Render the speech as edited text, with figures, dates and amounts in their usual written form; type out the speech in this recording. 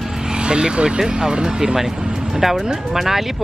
ഡൽഹി പോയിട്ട് അവിടുന്ന് തീരുമാനിക്കും. എന്നിട്ട് അവിടുന്ന് മണാലി.